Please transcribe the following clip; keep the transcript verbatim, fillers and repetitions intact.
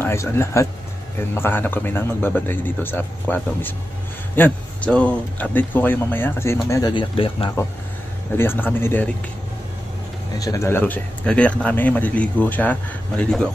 Maayos ang lahat and makahanap kami ng magbabantay dito sa kwarto mismo. Yan. So, update ko kayo mamaya kasi mamaya gagayak-gayak na ako. Gagayak na kami ni Derek. Ayan siya, naglalaro siya. Gagayak na kami, maliligo siya, maliligo ako.